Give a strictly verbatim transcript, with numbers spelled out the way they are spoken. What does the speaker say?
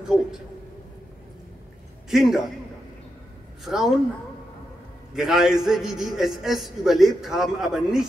Tod. Kinder, Frauen, Greise, die die S S überlebt haben, aber nicht.